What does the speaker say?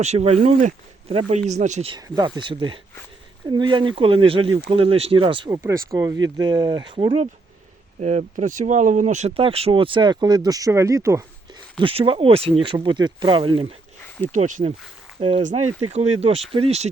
Вальнули, треба її, значить, дати сюди. Ну, я ніколи не жалів, коли лишній раз оприскував від хвороб. Працювало воно ще так, що оце коли дощове літо, дощова осінь, якщо бути правильним і точним. Знаєте, коли дощ періщить,